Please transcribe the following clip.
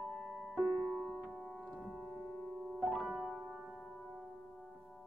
(no speech)